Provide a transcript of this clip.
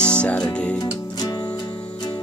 Saturday.